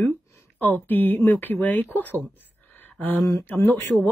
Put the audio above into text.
Of the Milky Way croissants. I'm not sure what